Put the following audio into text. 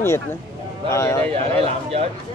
Nhiệt nữa. Đó, vậy đây giờ để làm chơi.